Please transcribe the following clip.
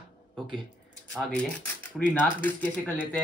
Okay आ गई है। थोड़ी नाक भी इसके ऐसे कर लेते हैं।